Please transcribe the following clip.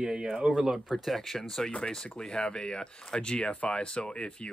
Overload protection, so you basically have a GFI, so if you